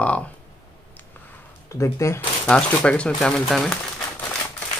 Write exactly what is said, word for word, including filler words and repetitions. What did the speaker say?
तो देखते हैं last to packets में क्या मिलता है हमें।